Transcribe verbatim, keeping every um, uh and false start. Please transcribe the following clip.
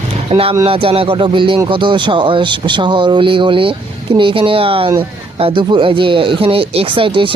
নাম না জানা কত বিল্ডিং, কত শহর, অলি গলি। কিন্তু এখানে দুপুর যে এখানে এক্সাইটেশন।